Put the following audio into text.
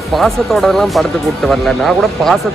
பாசத்தோடலாம் படத்துக்கு கூப்பிட்டு வரல. நான் கூட பாச.